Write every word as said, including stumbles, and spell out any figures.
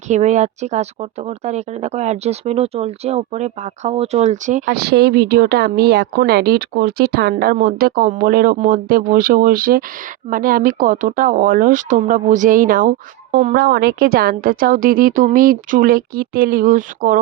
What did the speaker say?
ঘেমে যাচ্ছি কাজ করতে করতে। আর এখানে দেখো অ্যাডজাস্টমেন্টও চলছে, ওপরে পাখাও চলছে। আর সেই ভিডিওটা আমি এখন এডিট করছি ঠান্ডার মধ্যে কম্বলের মধ্যে বসে বসে। মানে আমি কতটা অলস তোমরা বুঝেই নাও। তোমরা অনেকে জানতে চাও দিদি তুমি চুলে কী তেল ইউজ করো।